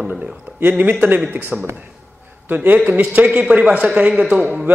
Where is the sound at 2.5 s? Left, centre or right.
Right.